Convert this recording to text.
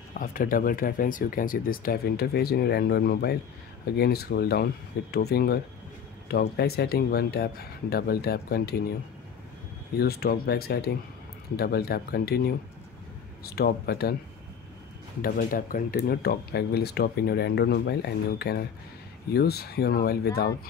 After double tap, friends, you can see this type interface in your Android mobile. Again scroll down with two finger, TalkBack setting, one tap, double tap continue, use TalkBack setting, double tap continue, stop button, double tap continue. TalkBack will stop in your Android mobile and you can use your mobile without.